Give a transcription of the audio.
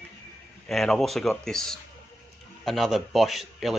And I've also got this another Bosch.